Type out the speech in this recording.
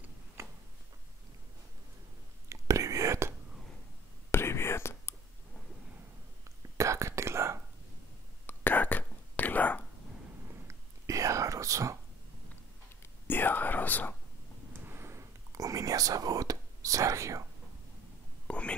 Привет. Привет. Как дела? Как дела? Я хорошо. Я хорошо. У меня зовут Sergio. У меня.